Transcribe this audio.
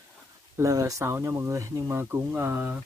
L6 nha mọi người, nhưng mà cũng.